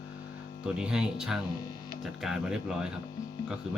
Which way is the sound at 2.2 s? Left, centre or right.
Centre.